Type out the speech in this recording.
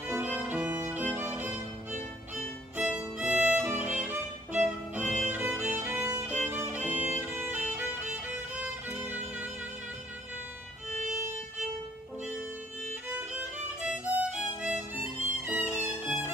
(no speech)